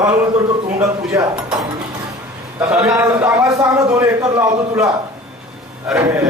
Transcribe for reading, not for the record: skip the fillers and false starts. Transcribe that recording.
घालून तो तोंडात तुझ्या. आम्हाला सांग ना, 2 एकर लावतो तुला. अरे.